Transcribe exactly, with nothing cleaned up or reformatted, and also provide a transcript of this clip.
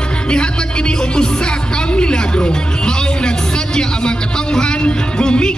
Nihatag kini og usa ka milagro. Maong nagsadya ang mga katawhan.